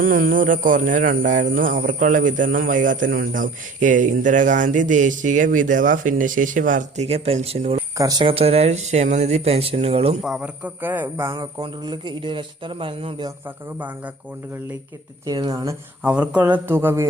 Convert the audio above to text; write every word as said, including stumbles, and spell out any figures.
മുന്നൂറ് രൂപ കുറഞ്ഞവരുണ്ടായിരുന്നു. അവർക്കുള്ള വിതരണം വൈകാതെ തന്നെ ഉണ്ടാവും. ഇന്ദിരാഗാന്ധി ദേശീയ വിധവ ഭിന്നശേഷി വാർദ്ധക്യ പെൻഷനുകളും കർഷക തൊഴിലാളി ക്ഷേമനിധി പെൻഷനുകളും അവർക്കൊക്കെ ബാങ്ക് അക്കൗണ്ടുകളിലേക്ക് ഇരുപത് ലക്ഷത്തോളം വരുന്ന ഉപയോക്താക്കൾക്ക് ബാങ്ക് അക്കൗണ്ടുകളിലേക്ക് എത്തിച്ചേരുന്നതാണ്. അവർക്കുള്ള തുക.